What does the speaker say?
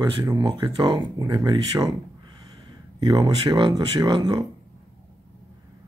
Puede ser un mosquetón, un esmerillón, y vamos llevando, llevando.